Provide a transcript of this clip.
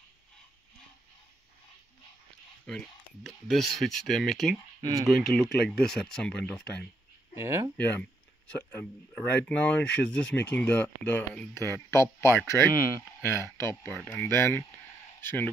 I mean, this which they're making, it's going to look like this at some point of time. Yeah? Yeah. So right now she's just making the top part, right? Yeah, top part, and then she's going to.